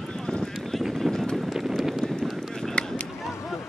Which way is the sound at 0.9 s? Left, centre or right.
Centre.